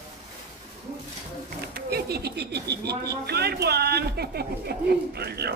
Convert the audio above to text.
Good one.